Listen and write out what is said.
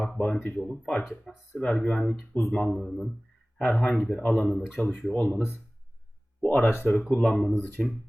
Bug bounty'ci olun, fark etmez. Siber güvenlik uzmanlığının herhangi bir alanında çalışıyor olmanız bu araçları kullanmanız için.